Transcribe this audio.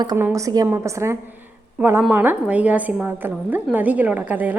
வணக்கம், நான் உங்கள் சுகியம்மா பேசுகிறேன். வளமான வைகாசி மாதத்தில் வந்து நதிகளோட கதையெல்லாம்.